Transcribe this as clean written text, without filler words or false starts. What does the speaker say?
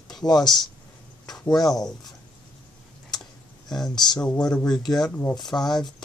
plus 12. And so what do we get? Well, 5